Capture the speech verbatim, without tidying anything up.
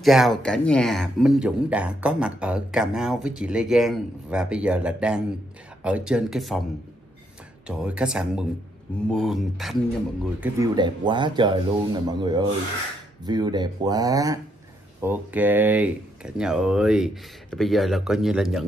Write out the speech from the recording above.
Chào cả nhà, Minh Dũng đã có mặt ở Cà Mau với chị Lê Giang và bây giờ là đang ở trên cái phòng. Trời ơi, khách sạn Mường Mường Thanh nha mọi người, cái view đẹp quá trời luôn nè mọi người ơi. View đẹp quá. Ok, cả nhà ơi, bây giờ là coi như là nhận.